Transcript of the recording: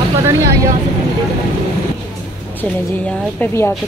पता नहीं यहाँ से मिलेगा। चलें जी, यहाँ पे भी आके।